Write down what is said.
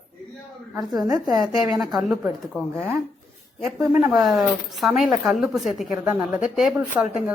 அடுத்து வந்து தேவையான கல்லுப்பு எடுத்துக்கோங்க. எப்பவுமே நம்ம சமையலில் கல்லுப்பு சேர்த்திக்கிறது தான் நல்லது. டேபிள் சால்ட்டுங்கிறது.